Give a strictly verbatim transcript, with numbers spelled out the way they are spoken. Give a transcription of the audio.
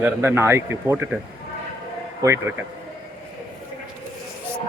இருந்த நாய்க்கு போட்டுட்டு போயிட்டுருக்கேன்.